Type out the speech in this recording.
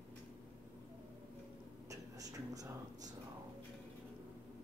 Took the strings out, so.